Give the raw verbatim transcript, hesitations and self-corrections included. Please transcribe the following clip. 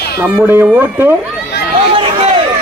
நம்முடைய ஓட்டு.